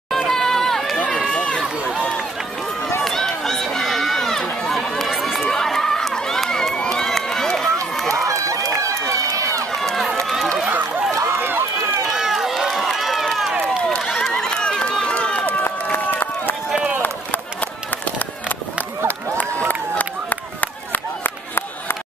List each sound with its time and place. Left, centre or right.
0.1 s run: centre
0.9 s run: left
3.0 s run: centre
4.7 s chatter: centre
5.5 s run: centre
6.8 s crowd: centre
8.1 s run: right
9.8 s run: centre
11.2 s run: right
12.1 s run: centre
15.4 s run: left
19.7 s a sound: left